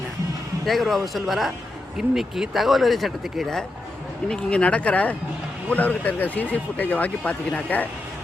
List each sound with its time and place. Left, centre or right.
0.6 s speech: centre
4.3 s speech: centre